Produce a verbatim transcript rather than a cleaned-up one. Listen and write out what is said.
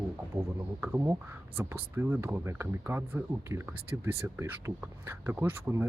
В окупованому Криму запустили дрони камікадзе у кількості десяти штук. Також вони.